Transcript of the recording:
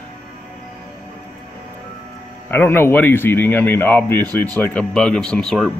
I don't know what he's eating. I mean, obviously it's like a bug of some sort,